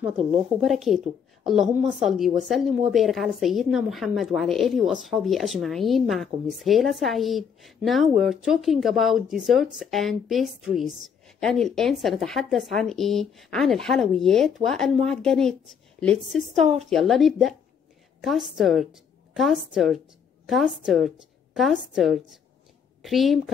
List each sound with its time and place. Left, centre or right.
0.0 s a woman's voice: centre